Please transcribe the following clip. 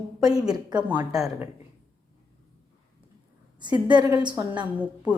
முப்பை விற்க மாட்டார்கள். சித்தர்கள் சொன்ன முப்பு.